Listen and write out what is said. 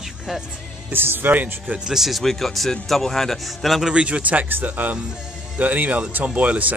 Intricate. This is very intricate. We've got to double-hander. Then I'm going to read you a text that an email that Tom Boyle has sent.